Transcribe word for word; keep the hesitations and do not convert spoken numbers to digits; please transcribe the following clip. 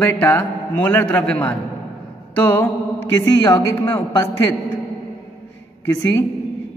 बेटा मोलर द्रव्यमान। तो किसी यौगिक में उपस्थित किसी।